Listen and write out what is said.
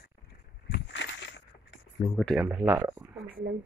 မင်းကွတ်တွေကမလှတော့။